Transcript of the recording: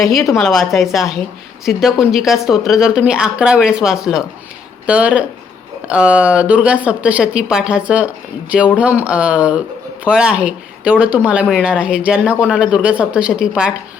ही तुम्हाला वाचायचं आहे. सिद्धकुंजिका स्तोत्र जर तुम्ही 11 वेळेस वाचलं तर दुर्गा सप्तशती पाठाचं जेवढं फळ आहे तेवढं तुम्हाला मिळणार आहे. ज्यांना कोणाला दुर्गा सप्तशती पाठ